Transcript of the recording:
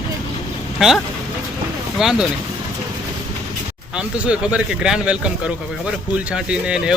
હા, વાંધો નહીં. આમ તો શું ખબર કે ગ્રાન્ડ welcome કરું, ખબર ખબર, ફૂલ છાંટીને ને.